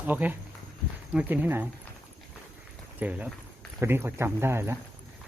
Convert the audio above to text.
โอเค มากินที่ไหน เจอแล้วตอนนี้เขาจำได้แล้ว